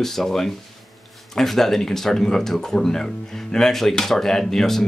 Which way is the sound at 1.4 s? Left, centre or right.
Centre.